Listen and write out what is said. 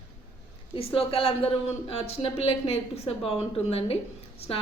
ఈ శ్లోకాలు అందరూ చిన్నపిల్లలకి నేర్పిస్తే బాగుంటుందండి.